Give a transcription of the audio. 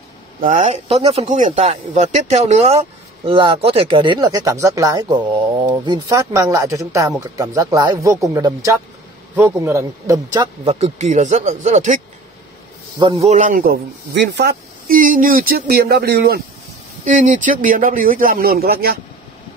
Đấy, tốt nhất phân khúc hiện tại. Và tiếp theo nữa là có thể kể đến là cái cảm giác lái của VinFast mang lại cho chúng ta một cái cảm giác lái vô cùng là đầm chắc, vô cùng là đầm chắc và cực kỳ là rất là thích. Vần vô lăng của VinFast y như chiếc BMW luôn, y như chiếc BMW X5 luôn các bác nhá.